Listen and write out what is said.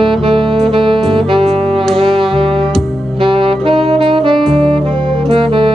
(no speech)